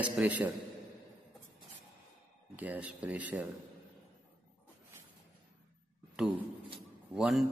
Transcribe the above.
Pressure to 1.